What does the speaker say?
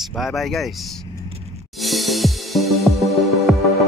Bye bye guys.